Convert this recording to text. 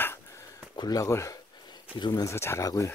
군락을 이루면서 자라고.